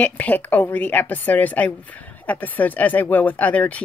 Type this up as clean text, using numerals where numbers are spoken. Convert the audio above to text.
Nitpick over the episodes as I will with other